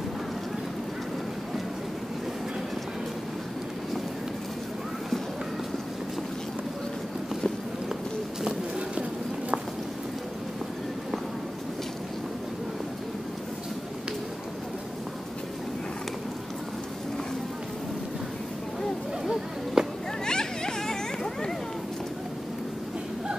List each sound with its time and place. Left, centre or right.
19.8 s cat: centre
20.2 s children playing: centre